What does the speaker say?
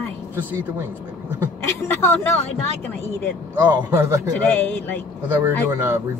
Just eat the wings, baby. No, I'm not gonna eat it. Oh, I thought, today. Like I thought we were doing a